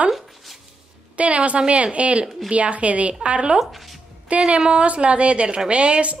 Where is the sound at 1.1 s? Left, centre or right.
Right.